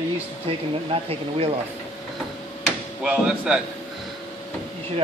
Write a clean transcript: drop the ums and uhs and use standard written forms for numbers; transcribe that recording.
You're used to not taking the wheel off. Well, that's that. You should.